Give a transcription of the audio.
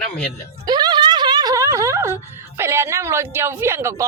นำเห็นน่ะ ไปแล่นนำรถเกี่ยวเฟียงก็